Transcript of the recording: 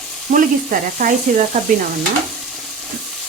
ಮುಳುಗಿಸ್ತಾರೆ ಕಾಯಿಸಿದ ಕಬ್ಬಿಣವನ್ನು.